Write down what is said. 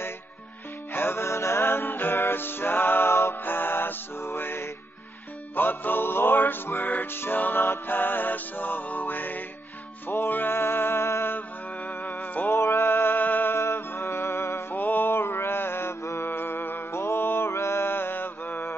Heaven and earth shall pass away, but the Lord's word shall not pass away. Forever, forever, forever, forever.